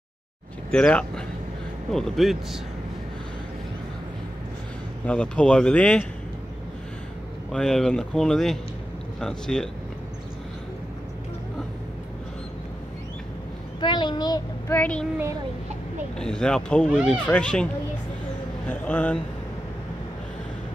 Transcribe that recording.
Check that out. Oh, the birds. Another pool over there. Way over in the corner there. Can't see it. Birdie nearly hit me. Here's our pool we've been thrashing. Oh, yes, that one.